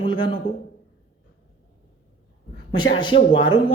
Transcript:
मुलगा नको. म्हणजे असे वारंवार.